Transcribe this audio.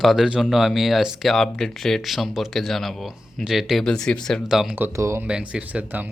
তাদের জন্য আমি আজকে আপডেট রেট সম্পর্কে জানাবো যে টেবিল চিপসের দাম কত, ব্যাংক চিপসের দাম।